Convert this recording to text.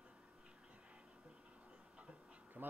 Come